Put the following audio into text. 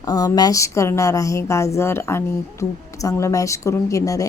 Mash करणार आहे. गाजर आणि तूप चांगलं मॅश करून घेणार आहे.